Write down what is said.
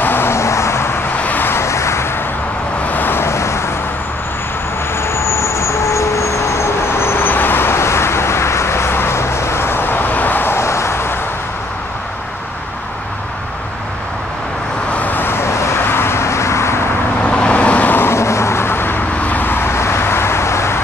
(no speech)